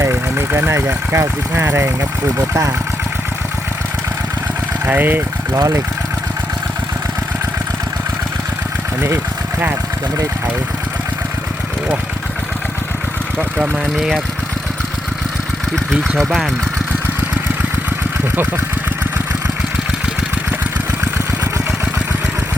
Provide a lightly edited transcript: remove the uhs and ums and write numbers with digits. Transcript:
อันนี้ก็น่าจะ 95 แรงครับคูโบต้า ใช้ล้อเหล็ก อันนี้คาดจะไม่ได้ไถ โอ้ ก็ประมาณนี้ครับ วิถีชาวบ้าน